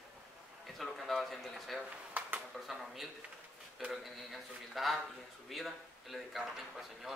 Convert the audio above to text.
Eso es lo que andaba haciendo Eliseo, una persona humilde, pero en su humildad y en su vida, él le dedicaba tiempo al Señor.